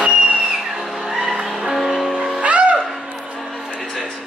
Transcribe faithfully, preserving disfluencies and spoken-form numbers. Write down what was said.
Полицайцы.